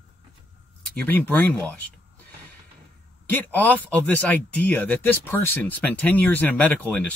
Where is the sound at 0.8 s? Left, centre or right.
Centre.